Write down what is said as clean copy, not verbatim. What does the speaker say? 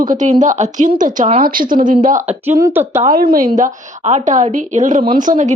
ಜಾಗರೂಕತೆಯಿಂದ, ಅತ್ಯಂತ ಚಾಣಾಕ್ಷತನದಿಂದ, ಅತ್ಯಂತ ತಾಳ್ಮೆಯಿಂದ ಆಟ ಆಡಿ ಎಲ್ಲರ ಮನಸ್ಸನ್ನು.